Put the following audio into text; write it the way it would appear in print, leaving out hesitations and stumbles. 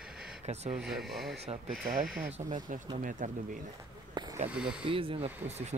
Kad se uzeo sa pecajkom, sam metneš na metar dubine. Kad ga pizdi, onda pustiš.